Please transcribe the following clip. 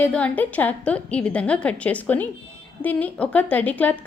లేదు అంటే చాక్తో ఈ విధంగా కట్ చేసుకొని దీన్ని ఒక తడి క్లాత్.